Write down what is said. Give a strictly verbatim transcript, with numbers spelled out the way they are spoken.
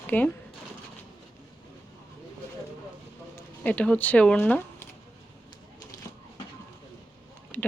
ওকে, এটা হচ্ছে ওড়না। এটা।